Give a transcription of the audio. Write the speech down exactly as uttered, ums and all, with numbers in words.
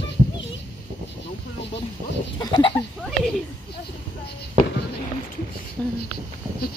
Don't put it on Bubby's butt. Please. Her hands too.